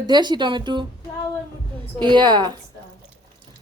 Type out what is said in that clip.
দেশি tomato. Flower moet ons Yeah. Staan.